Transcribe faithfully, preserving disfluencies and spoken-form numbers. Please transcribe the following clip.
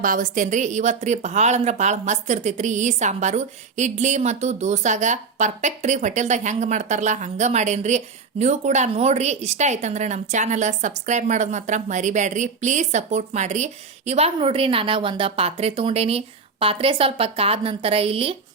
ಭಾವಿಸ್ತೇನೆ ರೀ. ಇವತ್ತು ರೀ ಭಾಳ ಅಂದ್ರೆ ಭಾಳ ಮಸ್ತ್ ಇರ್ತೈತ್ರಿ ಈ ಸಾಂಬಾರು. ಇಡ್ಲಿ ಮತ್ತು ದೋಸಾಗ ಪರ್ಫೆಕ್ಟ್ ರೀ. ಹೋಟೆಲ್ದಾಗ ಹೆಂಗೆ ಮಾಡ್ತಾರಲ್ಲ ಹಂಗೆ ಮಾಡೇನ್ರಿ. ನೀವು ಕೂಡ ನೋಡ್ರಿ. ಇಷ್ಟ ಆಯ್ತಂದ್ರೆ ನಮ್ಮ ಚಾನಲ್ ಸಬ್ಸ್ಕ್ರೈಬ್ ಮಾಡೋದು ಮಾತ್ರ ಮರಿಬ್ಯಾಡ್ರಿ. ಪ್ಲೀಸ್ ಸಪೋರ್ಟ್ ಮಾಡ್ರಿ. ಇವಾಗ ನೋಡ್ರಿ, ನಾನು ಒಂದು ಪಾತ್ರೆ ತೊಗೊಂಡೇನಿ. ಪಾತ್ರೆ ಸ್ವಲ್ಪ ಕಾದ ನಂತರ ಇಲ್ಲಿ.